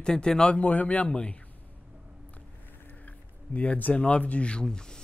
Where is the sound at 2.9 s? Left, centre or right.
Left.